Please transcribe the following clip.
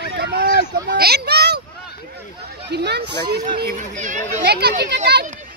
Come on, come on. En bal. Die man sien nie. Lekker kick het uit.